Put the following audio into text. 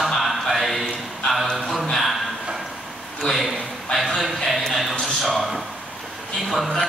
າມາດໄປເອົາຜົນງານຕົວເອງໄປເຜີຍແຜ່ຢູ່ໃນໂລກໂຊຊຽວ ທີ່ຜົນກະ